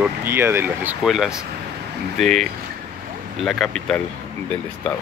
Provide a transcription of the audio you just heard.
Mayoría de las escuelas de la capital del estado.